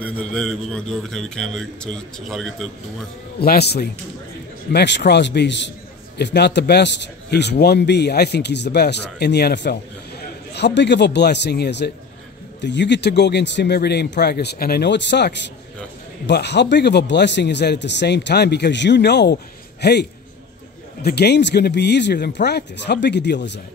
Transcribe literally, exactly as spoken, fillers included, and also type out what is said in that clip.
The end of the day, we're gonna do everything we can to, to, to try to get the, the win. Lastly, Maxx Crosby's, if not the best, he's one B. I think he's the best right. in the N F L. Yeah. How big of a blessing is it that you get to go against him every day in practice? And I know it sucks, yeah. but how big of a blessing is that at the same time? Because you know, hey, the game's gonna be easier than practice. Right. How big a deal is that?